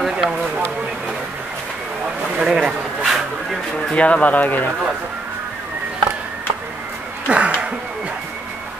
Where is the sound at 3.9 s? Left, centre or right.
Left.